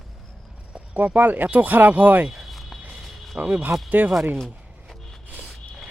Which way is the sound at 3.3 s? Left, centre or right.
Right.